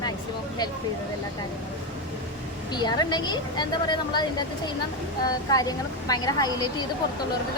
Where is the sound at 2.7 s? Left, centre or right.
Centre.